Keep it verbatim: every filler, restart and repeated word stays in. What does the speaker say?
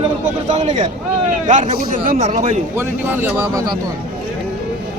कोकर चांगले घ्या, गारठ्या कुठे दम धरला पाहिजे. क्वालिटी माल घ्या बाबा, जातो.